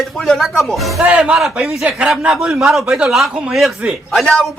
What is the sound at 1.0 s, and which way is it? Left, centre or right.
A man's voice, centre.